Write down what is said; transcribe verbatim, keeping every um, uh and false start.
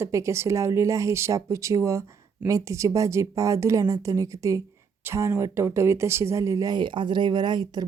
मस्तपैकी अशी लावलेली आहे शापूची व मेथीची भाजी. पहा, धुल्यानंतर किती छान व टवटवीत अशी झालेली आहे. आज रविवार आहे तर.